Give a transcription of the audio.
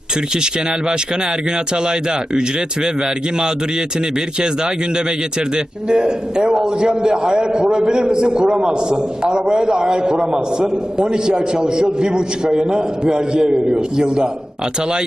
Türk İş Genel Başkanı Ergün Atalay da ücret ve vergi mağduriyetini bir kez daha gündeme getirdi. Şimdi ev alacağım diye hayal kurabilir misin? Kuramazsın. Arabaya da hayal kuramazsın. 12 ay çalışıyoruz, 1,5 ayını vergiye veriyoruz yılda. Atalay,